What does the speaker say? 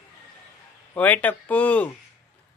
ओए टप्पू।